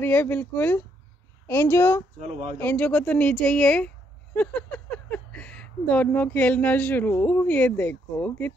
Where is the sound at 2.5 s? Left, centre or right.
Centre.